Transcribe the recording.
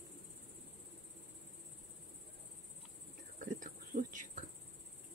Так, это кусочек.